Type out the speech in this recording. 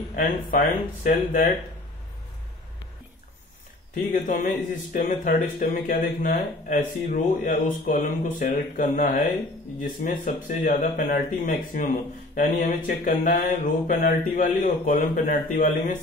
And find cell that. ठीक है, तो हमें इस स्टेप में, थर्ड स्टेप में क्या देखना है, ऐसी रो या उस कॉलम को सेलेक्ट करना है जिसमें सबसे ज्यादा पेनल्टी मैक्सिमम हो। यानी हमें चेक करना है रो पेनल्टी वाली और कॉलम पेनल्टी वाली में।